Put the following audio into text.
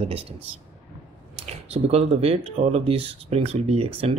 The distance. So because of the weight, all of these springs will be extended.